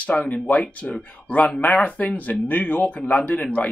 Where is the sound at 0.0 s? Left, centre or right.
Left.